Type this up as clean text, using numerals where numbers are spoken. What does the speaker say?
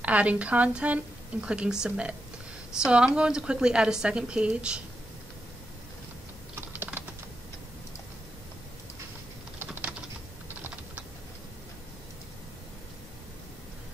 Adding content, and clicking submit. So I'm going to quickly add a second page.